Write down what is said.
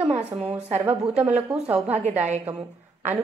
మాసము సర్వభూతములకు సౌభాగ్యదాయకము.